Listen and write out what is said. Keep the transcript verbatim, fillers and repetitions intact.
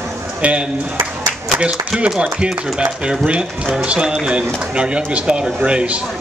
And I guess two of our kids are back there, Brent, our son, and, and our youngest daughter, Grace.